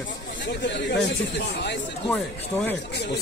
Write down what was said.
Ben Cipić. Tko je? Što je?